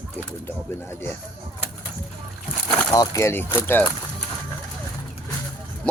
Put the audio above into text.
Die kommt da oben rein. Hackeli, kommt da.